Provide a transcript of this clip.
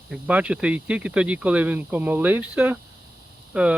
Як бачите, і тільки тоді, коли він помолився,